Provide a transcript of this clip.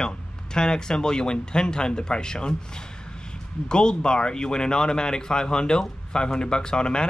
10x symbol, you win 10 times the price shown. Gold bar, you win an automatic 500 bucks automatic.